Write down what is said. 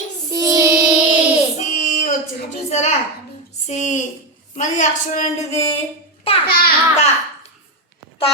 C. C వచ్చింది చూసారా? C. మళ్ళీ అక్షరం ఏంటిది? త. త.